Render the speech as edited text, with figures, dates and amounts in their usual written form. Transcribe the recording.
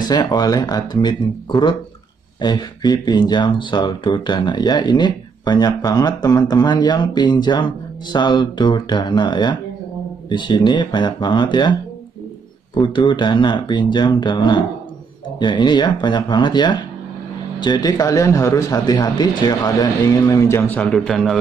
Oleh admin grup FB pinjam saldo dana ya. Ini banyak banget teman-teman yang pinjam saldo dana ya. Di sini banyak banget ya. Butuh dana, pinjam dana. Ya ini ya banyak banget ya. Jadi kalian harus hati-hati jika kalian ingin meminjam saldo dana.